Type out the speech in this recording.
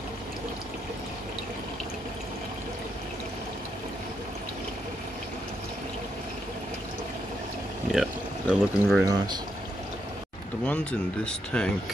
Yeah, they're looking very nice. The ones in this tank